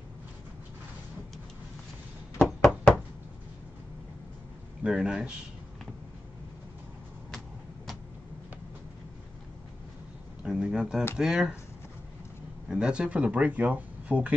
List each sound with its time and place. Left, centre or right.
2.3 s knock: centre
4.8 s speech: centre
7.3 s a sound: centre
10.4 s speech: centre
12.6 s speech: centre